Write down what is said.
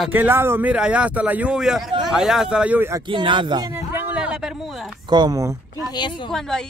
Aquel lado, mira, allá está la lluvia, allá está la lluvia, aquí nada. En el Triángulo de las Bermudas. ¿Cómo? ¿Qué es eso? Cuando ahí.